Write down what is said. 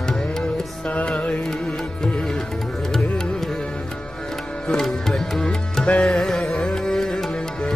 साई के तू बैल।